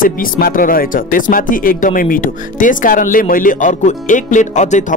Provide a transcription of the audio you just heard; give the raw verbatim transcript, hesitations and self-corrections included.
सय बिस मात्र रहेछ, त्यसमाथि एकदमै मिठो। त्यस कारणले मैले अर्को एक प्लेट अझै थप।